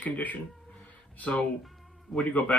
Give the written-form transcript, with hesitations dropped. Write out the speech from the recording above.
Condition. So when you go back.